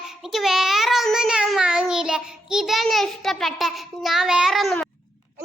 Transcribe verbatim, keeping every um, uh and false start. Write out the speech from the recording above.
എനിക്ക് വേറെ ഒന്നും ഞാൻ വാങ്ങിയില്ല. ഇത് തന്നെ ഇഷ്ടപ്പെട്ട. ഞാൻ വേറെ ഒന്നും.